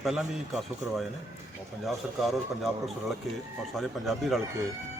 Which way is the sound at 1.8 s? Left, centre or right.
Centre.